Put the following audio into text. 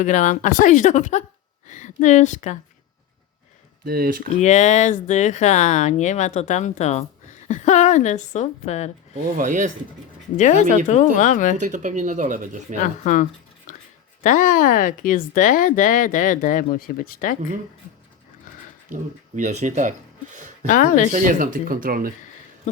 Wygrałam. A 6, dobra. Dyszka. Dyszka. Jest dycha. Nie ma to tamto. Ale super. Połowa jest. Gdzie to tu mamy? Tutaj to pewnie na dole będziesz miała. Aha. Tak, jest D, D, D, D musi być, tak? Mhm. No, widocznie tak. Ale Jeszcze nie znam tych kontrolnych.